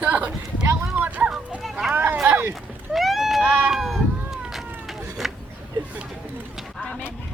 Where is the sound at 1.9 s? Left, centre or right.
Right.